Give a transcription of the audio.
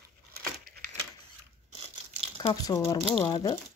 Капсулалар болады.